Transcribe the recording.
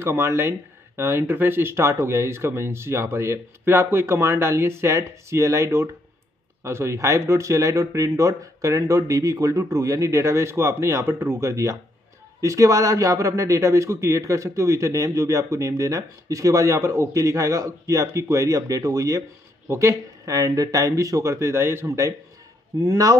Command line interface start हो गया है, इसका मीन्स यहाँ पर ये। फिर आपको एक कमांड डालनी है set hive.cli.print.current.db equal to true, यानी डेटाबेस को आपने यहाँ पर ट्रू कर दिया। इसके बाद आप यहाँ पर अपने डेटाबेस को क्रिएट कर सकते हो विथ नेम, जो भी आपको नेम देना है। इसके बाद यहाँ पर ओके लिखाएगा कि आपकी क्वेरी अपडेट हो गई है। Okay, and time भी शो करते जाइए some time. Now.